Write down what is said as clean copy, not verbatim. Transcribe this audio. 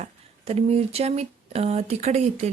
तर मिरच्या मी तिखट घेतलेल्या.